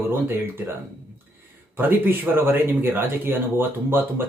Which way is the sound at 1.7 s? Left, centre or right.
Right.